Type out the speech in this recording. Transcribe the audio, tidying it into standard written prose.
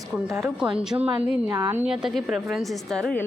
తీసుకుంటారు. కొంచెం మంది నాణ్యతకి ప్రిఫరెన్స్ ఇస్తారు.